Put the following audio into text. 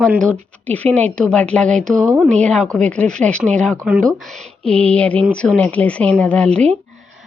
ಒಂದು ಟಿಫಿನ್ ಆಯಿತು, ಬಟ್ಲಾಗಾಯಿತು, ನೀರು ಹಾಕೋಬೇಕ್ರಿ. ಫ್ರೆಶ್ ನೀರು ಹಾಕ್ಕೊಂಡು ಈ ಇಯರಿಂಗ್ಸು, ನೆಕ್ಲೆಸ್ ಏನದ ಅಲ್ರಿ.